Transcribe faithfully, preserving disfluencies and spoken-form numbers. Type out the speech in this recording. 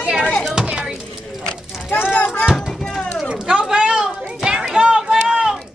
Gary, go Gary. Go, go, go. Go, Val! Gary. Go, Val!